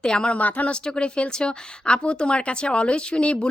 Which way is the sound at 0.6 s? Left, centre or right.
Centre.